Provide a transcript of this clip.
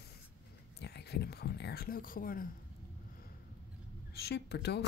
Ja, ik vind hem gewoon erg leuk geworden. Super tof.